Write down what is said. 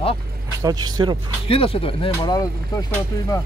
A? A šta će sirop? Skida se to. Ne, moralo, to što tu ima.